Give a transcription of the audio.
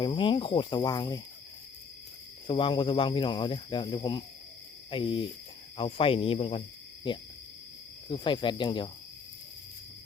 แม่งโคตรสว่างเลย สว่างบ่สว่างพี่น้องเอาเนี่ยเดี๋ยวผม เอาไฟหนี้เบิ่งก่อนเนี่ย คือไฟแฟลชอย่างเดียว